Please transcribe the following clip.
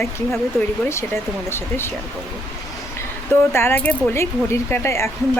কীভাবে তৈরি করি সেটাই তোমাদের সাথে শেয়ার করব। তো তার আগে বলি, ঘড়ির কাঁটায় এখন।